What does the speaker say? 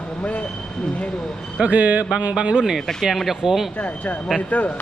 ผมไม่ได้มีให้ดู ก็คือบางรุ่นเนี่ยตะแกรงมันจะโค้ง ใช่ใช่มอนิเตอร์